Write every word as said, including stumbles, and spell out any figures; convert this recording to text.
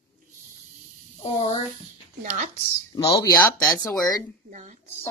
Or Knots. Oh, yep, that's a word. Knots.